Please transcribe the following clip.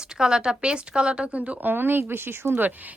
কালারটা, পেস্ট কালারটা কিন্তু অনেক বেশি সুন্দর।